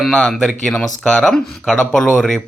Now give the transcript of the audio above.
అన్న అందరికీ నమస్కారం. కడపలో రేపు.